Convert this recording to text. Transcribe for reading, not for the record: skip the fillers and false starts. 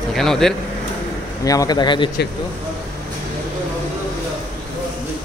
এখানে ওদের, আমি আমাকে দেখাই দিচ্ছি একটু।